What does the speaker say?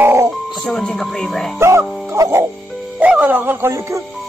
Kesuwun sing kepriwe? Aku ora angel kaya iki.